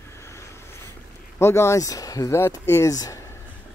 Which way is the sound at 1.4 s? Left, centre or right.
Left.